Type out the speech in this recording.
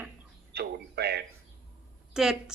08 7